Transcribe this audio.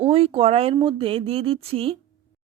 ওই কড়াইয়ের মধ্যে দিয়ে দিচ্ছি।